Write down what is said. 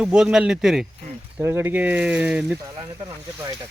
ಬೋದ್ ಮೇಲೆ ನಿಂತೀರಿ, ಕೆಳಗಡೆಗೆ ನಿಂತ್.